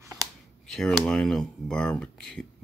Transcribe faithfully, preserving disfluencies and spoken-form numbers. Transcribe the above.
Carolina barbecue.